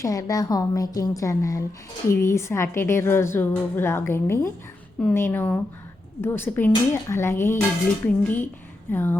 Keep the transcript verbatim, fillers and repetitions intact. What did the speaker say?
Sharada home making channel. ఇది Saturday రోజు vlog అండి. నేను దోశ పిండి అలాగే ఇడ్లీ పిండి.